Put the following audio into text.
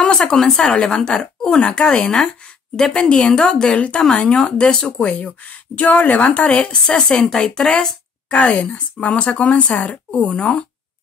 Vamos a comenzar a levantar una cadena dependiendo del tamaño de su cuello. Yo levantaré 63 cadenas. Vamos a comenzar 1,